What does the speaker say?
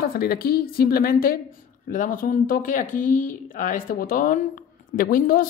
Para salir de aquí, simplemente le damos un toque aquí a este botón de Windows.